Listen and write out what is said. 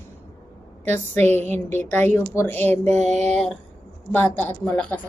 Kasi hindi tayo forever bata at malakas.